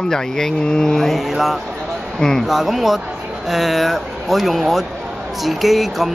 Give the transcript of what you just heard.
就已經係啦。嗱，咁我用我自己咁。